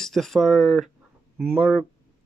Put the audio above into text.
Christopher.